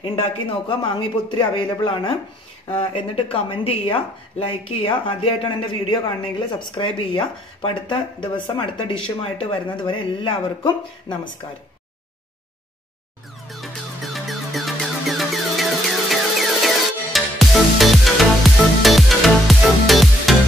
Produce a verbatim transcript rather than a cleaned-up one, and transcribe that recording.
ഉണ്ടാക്കി നോക്കുക. മാങ്ങ ഇപ്പോൾ ഒത്തിരി അവൈലബിൾ ആണ്. എന്നിട്ട് കമൻറ്റ് ചെയ്യുക, ലൈക്ക് ചെയ്യുക. ആദ്യമായിട്ടാണ് എൻ്റെ വീഡിയോ കാണണമെങ്കിൽ സബ്സ്ക്രൈബ് ചെയ്യുക. അപ്പം അടുത്ത ദിവസം അടുത്ത ഡിഷുമായിട്ട് വരുന്നത് വരെ എല്ലാവർക്കും നമസ്കാരം.